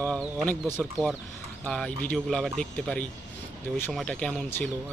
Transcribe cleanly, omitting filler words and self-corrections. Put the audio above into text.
অনেক বছর পর এই ভিডিওগুলো আবার দেখতে পারি যে ওই সময়টা কেমন ছিল।